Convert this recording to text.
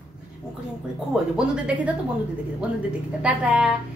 করে খুব হয়েছে। বন্ধুদের দেখে দাও তো, বন্ধুদের দেখে দাও, বন্ধুদের দেখে দাও। টাটা।